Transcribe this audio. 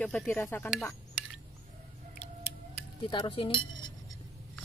Coba dirasakan, Pak. Ditaruh sini.